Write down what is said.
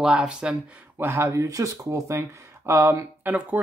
Laughs and what have you. It's just a cool thing. And of course,